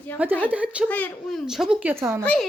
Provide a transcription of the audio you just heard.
Hadi hadi hadi çabuk. Hayır, uyumayacağım. Çabuk yatağına. Hayır.